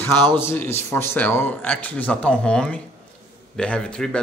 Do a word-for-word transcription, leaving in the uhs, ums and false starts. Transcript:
House is for sale. Actually, it's a townhome. They have three bedrooms.